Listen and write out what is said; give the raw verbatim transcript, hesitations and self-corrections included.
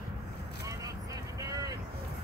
Start up secondary.